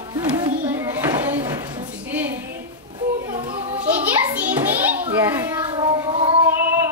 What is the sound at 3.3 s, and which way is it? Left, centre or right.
Children playing, centre.